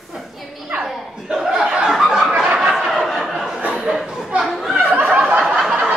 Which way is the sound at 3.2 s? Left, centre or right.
Centre.